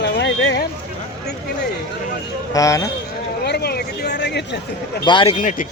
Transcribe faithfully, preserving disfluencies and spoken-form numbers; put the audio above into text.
माहिती आहे का? टिकती नाही. हा ना. बरोबर, किती वारा घेतल्या? बारीक नाही.